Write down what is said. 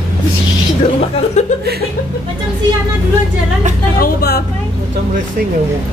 Dari belakang. Macam si Yana duluan jalan, kita yang Oh, bah. Macam racing ya.